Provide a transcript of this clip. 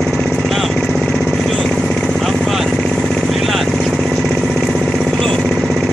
6, 7, 8, 9, 10.